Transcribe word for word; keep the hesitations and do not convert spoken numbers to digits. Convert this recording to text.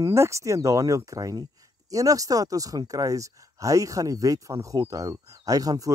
Niks teen Daniël kry nie. Die enigste wat ons gaan kry is, hy gaan die wet van God hou. Hy gaan voor